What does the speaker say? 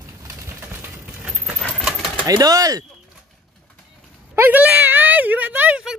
Idol! Pagdali! Ay! Nice!